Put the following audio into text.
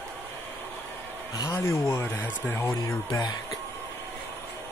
Hollywood has been holding her back.